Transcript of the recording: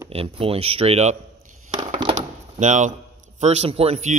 and pulling straight up. Now, first important fuse.